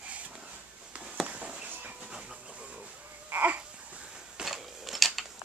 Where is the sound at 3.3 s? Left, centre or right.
Right.